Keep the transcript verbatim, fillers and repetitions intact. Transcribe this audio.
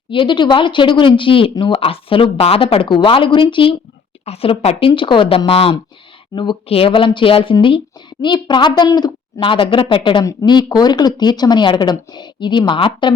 ఎదుటి వాళ్ళ చెడు గురించి నువ్వు అస్సలు బాధపడకు, వాళ్ళ గురించి అసలు పట్టించుకోవద్దమ్మా. నువ్వు కేవలం చేయాల్సింది నీ ప్రార్థనలు నా దగ్గర పెట్టడం, నీ కోరికలు తీర్చమని అడగడం, ఇది మాత్రమే.